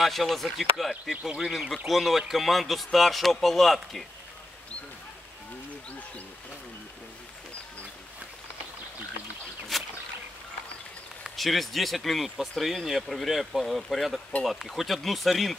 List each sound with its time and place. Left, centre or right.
0.0 s a man's voice: centre
1.1 s a man's voice: centre
5.9 s speech: left
9.7 s rowboat: centre
11.3 s a man's voice: centre